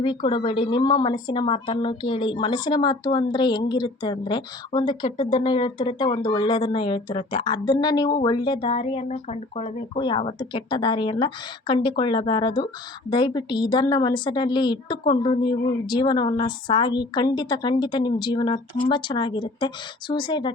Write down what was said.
ಕಿವಿ ಕೊಡಬೇಡಿ, ನಿಮ್ಮ ಮನಸ್ಸಿನ ಮಾತನ್ನು ಕೇಳಿ. ಮನಸ್ಸಿನ ಮಾತು ಅಂದರೆ ಹೆಂಗಿರುತ್ತೆ ಅಂದರೆ, ಒಂದು ಕೆಟ್ಟದ್ದನ್ನು ಹೇಳ್ತಿರುತ್ತೆ, ಒಂದು ಒಳ್ಳೆಯದನ್ನು ಹೇಳ್ತಿರುತ್ತೆ. ಅದನ್ನು ನೀವು ಒಳ್ಳೆಯ ದಾರಿಯನ್ನು ಕಂಡುಕೊಳ್ಬೇಕು, ಯಾವತ್ತೂ ಕೆಟ್ಟ ದಾರಿಯನ್ನು ಕಂಡುಕೊಳ್ಳಬಾರದು. ದಯವಿಟ್ಟು ಇದನ್ನು ಮನಸ್ಸಿನಲ್ಲಿ ಇಟ್ಟುಕೊಂಡು ನೀವು ಜೀವನವನ್ನು ಸಾಗಿ, ಖಂಡಿತ ಖಂಡಿತ ನಿಮ್ಮ ಜೀವನ ತುಂಬ ಚೆನ್ನಾಗಿರುತ್ತೆ. ಸೂಸೈಡ್.